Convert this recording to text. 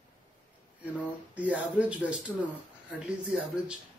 You know, the average Westerner, at least the average